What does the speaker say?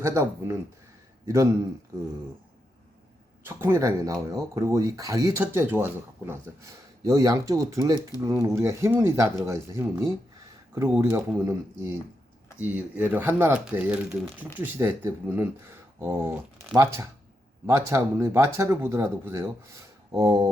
하다 보면은 이런 그 척콩이라는 게 나와요. 그리고 이 각이 첫째 좋아서 갖고 나왔어요. 여기 양쪽 둘레길로는 우리가 희문이 다 들어가 있어요. 희문이. 그리고 우리가 보면은 예를 한나라 때, 예를 들면 춘추 시대 때 보면은 마차를 보더라도 보세요.